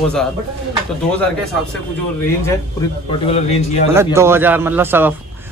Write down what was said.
2000, तो 2000 के हिसाब से जो रेंज है, पूरी पर्टिकुलर रेंज ये मतलब 2000 मतलब सब।